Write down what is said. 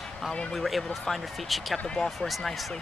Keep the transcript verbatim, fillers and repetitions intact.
Uh, when we were able to find her feet, she kept the ball for us nicely.